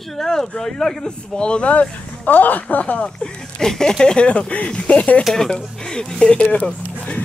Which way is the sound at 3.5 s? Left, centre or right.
Centre.